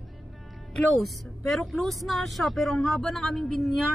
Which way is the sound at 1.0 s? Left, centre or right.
Centre.